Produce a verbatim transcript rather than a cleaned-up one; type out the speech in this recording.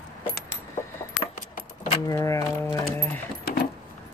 Move her out of the way.